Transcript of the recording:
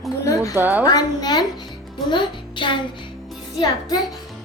Bunu Bu da annem bunu kendisi yaptı.